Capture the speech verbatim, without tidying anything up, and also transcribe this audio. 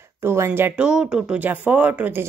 Two one za two, two two za four, two three.